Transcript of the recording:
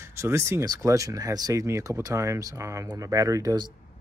So this thing is clutch and has saved me a couple times when my battery does